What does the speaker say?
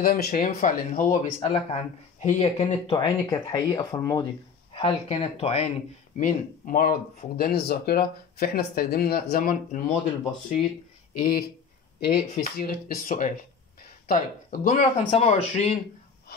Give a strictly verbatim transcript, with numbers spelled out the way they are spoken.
ده مش هينفع لأن هو بيسألك عن هي كانت تعاني، كانت حقيقة في الماضي، هل كانت تعاني من مرض فقدان الذاكرة؟ فإحنا استخدمنا زمن الماضي البسيط إيه إيه في صيغة السؤال. طيب، الجملة رقم سبعة وعشرين.